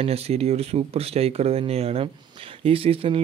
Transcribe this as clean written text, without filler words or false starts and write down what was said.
നസീരി ഒരു super striker തന്നെയാണ്. ഈ സീസണിൽ.